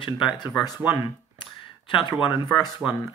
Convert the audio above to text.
Back to verse 1. Chapter 1 and verse 1.